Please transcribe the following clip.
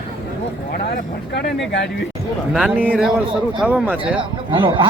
નાની રેવલ શરૂ થવામાં છે. હાલો.